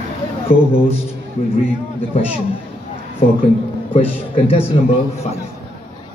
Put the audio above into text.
Co-host will read the question for contestant number 5.